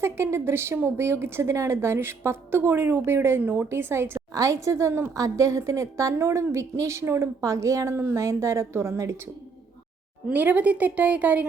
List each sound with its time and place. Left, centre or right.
0.0 s a woman's voice: right
4.3 s a woman's voice: right
10.3 s a woman's voice: centre